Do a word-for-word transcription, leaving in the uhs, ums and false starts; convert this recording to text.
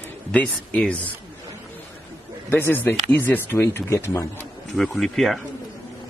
This is this is the easiest way to get money. Tumekulipia.